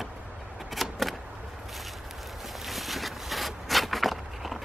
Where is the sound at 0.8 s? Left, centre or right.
Centre.